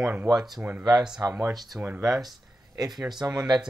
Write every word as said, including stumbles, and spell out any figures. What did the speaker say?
On what to invest, how much to invest. If you're someone that's